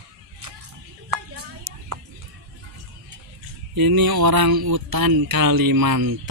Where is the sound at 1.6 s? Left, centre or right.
Right.